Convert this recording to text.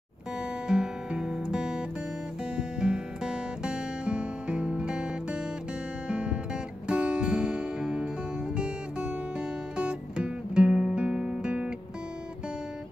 (no speech)